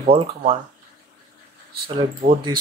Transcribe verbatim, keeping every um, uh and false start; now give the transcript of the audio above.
Wall command, select both these.